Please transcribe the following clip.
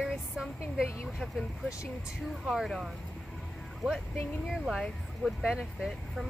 There is something that you have been pushing too hard on. What thing in your life would benefit from